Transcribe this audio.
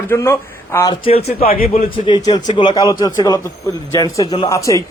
জন্য। আর চেলসি তো আগেই বলেছে যে এই চেলসিগুলো, কালো চেলসিগুলো তো জেন্টসের জন্য আছেই।